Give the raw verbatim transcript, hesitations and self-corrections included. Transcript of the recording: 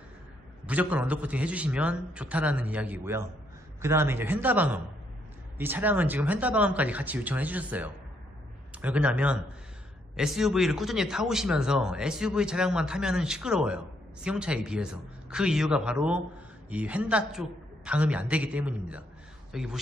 무조건 undercoating 해주시면 좋다라는 이야기고요. 그 다음에 이제 휀다 방음. 이 차량은 지금 휀다 방음까지 같이 요청을 해주셨어요. 왜 그러냐면 에스유브이를 꾸준히 타오시면서 에스유브이 차량만 타면은 시끄러워요, 승용차에 비해서. 그 이유가 바로 이 휀다 쪽 방음이 안 되기 때문입니다. 여기 보시면.